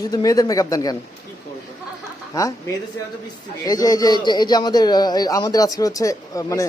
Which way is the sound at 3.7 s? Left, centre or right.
Centre.